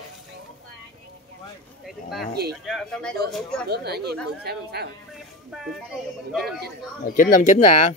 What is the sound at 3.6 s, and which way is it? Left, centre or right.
Speech, right.